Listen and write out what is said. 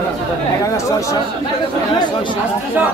1600, 1600।